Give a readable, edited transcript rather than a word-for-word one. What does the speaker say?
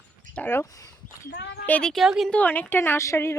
দাঁড়াও, এদিকেও কিন্তু অনেকটা নার্সারি।